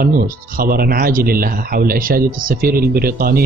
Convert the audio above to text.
نيوز خبرا عاجل لها حول إشادة السفير البريطاني.